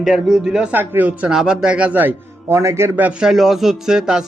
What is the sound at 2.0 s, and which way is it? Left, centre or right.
Speech, right.